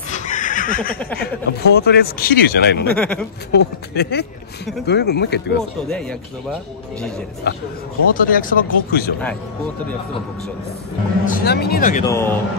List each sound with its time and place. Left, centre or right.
0.1 s neigh: left
1.6 s speech: left
2.9 s speech: centre
3.5 s speech: left
5.9 s speech: centre
7.5 s speech: left
11.2 s speech: left
12.1 s a man's voice: centre